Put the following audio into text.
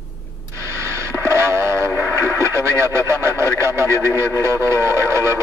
Ustawienia te same z merkami, jedynie co to Echo Level.